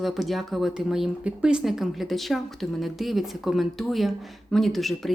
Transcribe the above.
Подякувати моїм підписникам, глядачам, хто мене дивиться, коментує. Мені дуже приємно.